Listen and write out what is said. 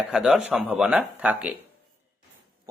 দেখা দেওয়ার সম্ভাবনা থাকে।